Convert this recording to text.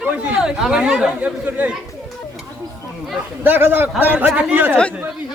দেখা যাক তার ভাগ্যে কি আছে।